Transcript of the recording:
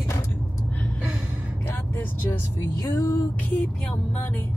Got this just for you. Keep your money.